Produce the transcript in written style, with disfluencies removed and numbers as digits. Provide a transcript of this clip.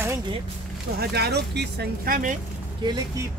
चाहेंगे तो हजारों की संख्या में केले की।